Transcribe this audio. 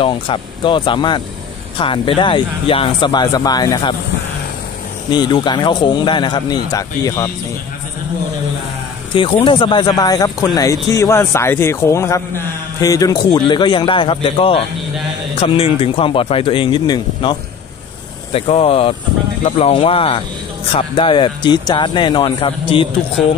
ลองขับก็สามารถผ่านไปได้อย่างสบายๆนะครับ นี่ดูการเข้าโค้งได้นะครับ นี่จากพี่ครับนี่ เทโค้งได้สบายๆครับ คนไหนที่ว่าสายเทโค้งนะครับ เทจนขูดเลยก็ยังได้ครับ แต่ก็ คำนึงถึงความปลอดภัยตัวเองนิดนึงเนาะ แต่ก็ รับรองว่าขับได้แบบจี๊ดจ๊าดแน่นอนครับ จี๊ดทุกโค้ง